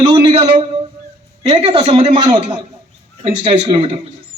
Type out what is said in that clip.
सेलूहून निघालो, एका तासामध्ये मानवतला 45 किलोमीटर.